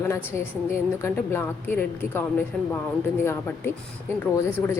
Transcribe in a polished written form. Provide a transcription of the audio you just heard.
నచ్చేసింది. ఎందుకంటే బ్లాక్కి రెడ్కి కాంబినేషన్ బాగుంటుంది కాబట్టి నేను రోజెస్ కూడా.